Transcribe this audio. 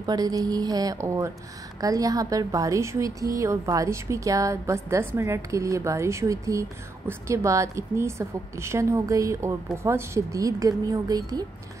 पड़ रही है। और कल यहाँ पर बारिश हुई थी और बारिश भी क्या, बस 10 मिनट के लिए बारिश हुई थी। उसके बाद इतनी सफोकेशन हो गई और बहुत शदीद गर्मी हो गई थी।